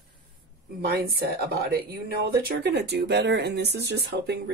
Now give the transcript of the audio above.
mindset about it. You know that you're going to do better, and this is just helping